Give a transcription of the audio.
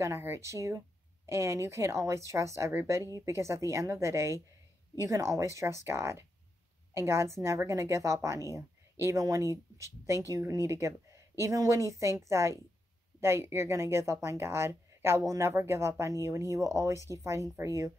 Gonna hurt you, and you can't always trust everybody, because at the end of the day, you can always trust God, and God's never gonna give up on you, even when you think you need to give, even when you think that you're gonna give up on God. God will never give up on you, and he will always keep fighting for you.